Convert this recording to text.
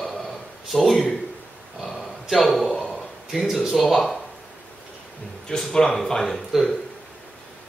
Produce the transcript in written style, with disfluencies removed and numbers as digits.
手语，叫我停止说话。嗯，就是不让你发言。对。